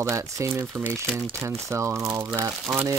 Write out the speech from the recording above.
All that same information, Tencel and all of that on it.